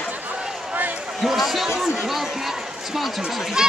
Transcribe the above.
Your Silver Wildcat sponsors.